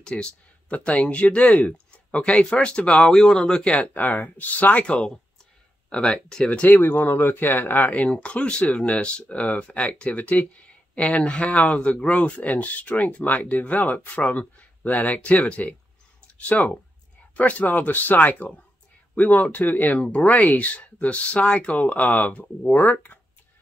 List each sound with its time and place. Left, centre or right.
0.0 s speech: centre
3.8 s speech: left; by 6.6 s centre
6.6 s speech: left